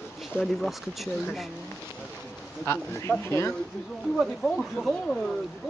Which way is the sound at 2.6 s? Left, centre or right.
Left.